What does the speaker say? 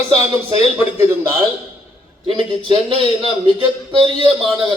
அரசாங்கம் செயல்படுத்தியிருந்தால் இன்னைக்கு சென்னைனா மிகப்பெரிய மாநகர.